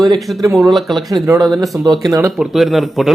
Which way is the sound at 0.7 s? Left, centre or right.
Centre.